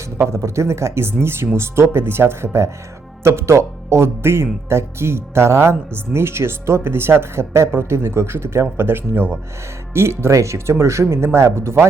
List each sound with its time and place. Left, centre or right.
0.3 s speech: right